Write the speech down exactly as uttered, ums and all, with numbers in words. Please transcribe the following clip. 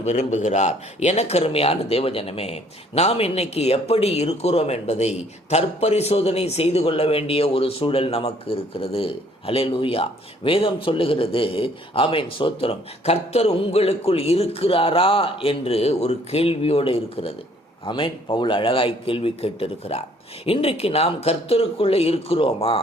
விரும்புகிறார். எனக்கு அருமையான தேவஜனமே, நாம் இன்னைக்கு எப்படி இருக்கிறோம் என்பதை தற்பரிசோதனை செய்து கொள்ள வேண்டிய ஒரு சூழல் நமக்கு இருக்கிறது. அல்லேலூயா. வேதம் சொல்லுகிறது, ஆமென், சோத்திரம், கர்த்தர் உங்களுக்குள் இருக்கிறாரா என்று ஒரு கேள்வியோடு இருக்கிறது. ஆமென். பவுல் அழகாய் கேள்வி கேட்டிருக்கிறார். இன்றைக்கு நாம் கர்த்தருக்குள்ளே இருக்கிறோமா?